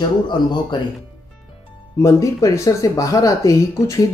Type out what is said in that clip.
जरूर अनुभव करें। मंदिर परिसर से बाहर आते ही कुछ ही